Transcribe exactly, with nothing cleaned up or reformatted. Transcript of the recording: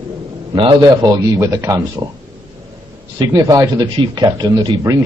Now therefore ye with the council, signify to the chief captain that he bring.